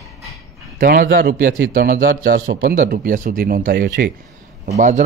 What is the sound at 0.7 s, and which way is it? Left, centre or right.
Speech, right.